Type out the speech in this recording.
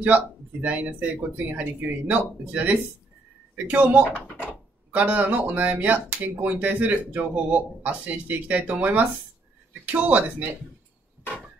ちは。デザイナー整骨院ハリキュー院の内田です。今日もお体のお悩みや健康に対する情報を発信していきたいと思います。今日はですね、